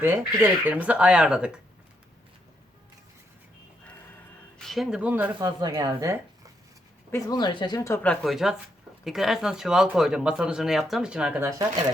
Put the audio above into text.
Fideliklerimizi ayarladık. Şimdi bunları fazla geldi. Biz bunlar için şimdi toprak koyacağız. Dikkat ederseniz çuval koydum. Masanın üzerine yaptığım için arkadaşlar. Evet.